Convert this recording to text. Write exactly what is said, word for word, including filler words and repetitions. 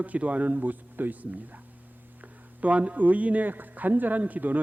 기도하는 모습도 있습니다. 또한 의인의 간절한 기도는